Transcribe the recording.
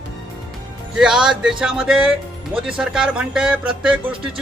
की आज देशामध्ये मोदी सरकार म्हणते प्रत्येक गोष्टीची.